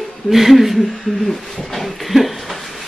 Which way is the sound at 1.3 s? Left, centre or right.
Centre.